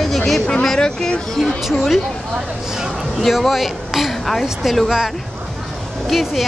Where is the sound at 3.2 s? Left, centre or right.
Centre.